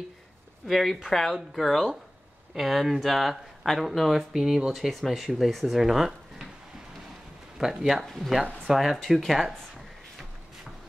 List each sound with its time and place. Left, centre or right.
0.7 s speech: centre
7.5 s speech: centre
8.0 s speech: centre